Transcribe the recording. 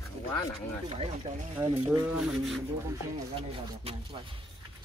Quá nặng rồi. Chú Bảy không cho nó. Đây mình đưa con sen này ra đây là đẹp nè chú Bảy.